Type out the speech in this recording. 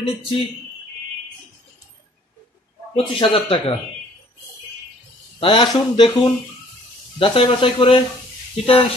নিচ্ছি 25,000 টাকা। তাই আসুন, দেখুন, যাচাই বাছাই করে চিটাগাং।